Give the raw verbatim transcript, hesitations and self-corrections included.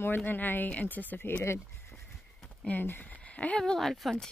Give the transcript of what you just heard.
More than I anticipated. And I have a lot of fun too.